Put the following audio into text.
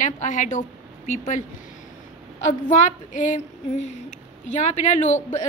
Ahead of people. वहाँ यहाँ पे ना लोग।